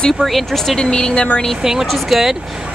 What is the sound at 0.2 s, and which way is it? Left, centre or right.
Speech, centre.